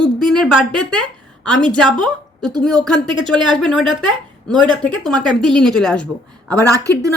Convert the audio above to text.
দিনের বার্থডেতে আমি যাব, তো তুমি ওখান থেকে চলে আসবে নয়ডাতে, নয়ডা থেকে তোমাকে আমি দিল্লি নিয়ে চলে আসবো। আবার রাখির দিন।